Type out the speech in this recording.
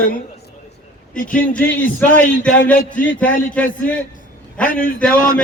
İkinci İsrail devletçiği tehlikesi henüz devam.